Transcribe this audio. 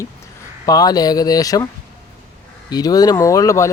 പാൽ ഏകദേശം 20-ന് മുകളിൽ പാൽ.